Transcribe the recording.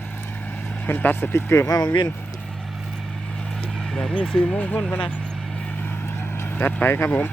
เพิ่นตัดสติกเกอร์มาบางวิน อยากมีซื้อมงคลพะนะ จัดไปครับผม